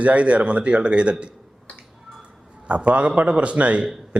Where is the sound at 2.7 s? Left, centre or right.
Right.